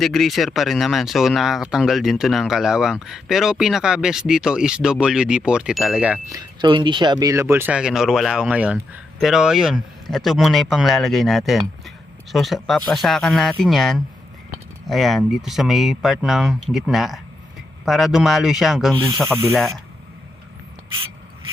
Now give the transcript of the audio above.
Degreaser pa rin naman. So nakakatanggal din to ng kalawang. Pero pinaka best dito is WD-40 talaga. So hindi siya available sa akin or wala ako ngayon. Pero ayun, ito muna yung panglalagay natin. So papasakan natin yan. Ayan, dito sa may part ng gitna para dumaloy siya hanggang dun sa kabila.